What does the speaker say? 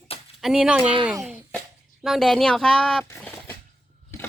อันนี้น้องยังไง น้องแดเนียลครับ